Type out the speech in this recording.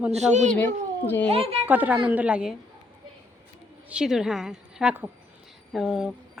বন্ধুরাও বুঝবে যে কতটা আনন্দ লাগে। সিঁদুর, হ্যাঁ রাখো। তো।